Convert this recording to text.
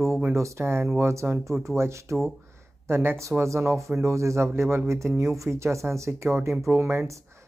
Windows 10 version 22H2. The next version of Windows is available with new features and security improvements.